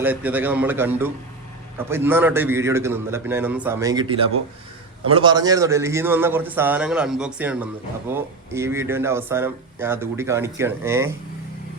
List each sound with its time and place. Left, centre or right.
0.0 s a man's voice: centre